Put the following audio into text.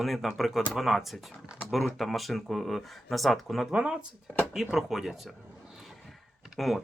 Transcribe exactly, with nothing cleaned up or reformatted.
Вони, наприклад, дванадцять, беруть там машинку, е, насадку на дванадцять і проходяться. От.